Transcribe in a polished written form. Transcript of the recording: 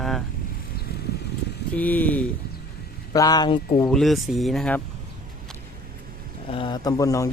ที่ ปรางกู่ฤาษีนะครับ ตำบลหนอง